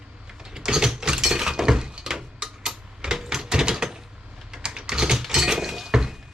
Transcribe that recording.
(no speech)